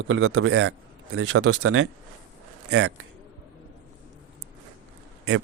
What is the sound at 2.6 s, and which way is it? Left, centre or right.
Speech, right.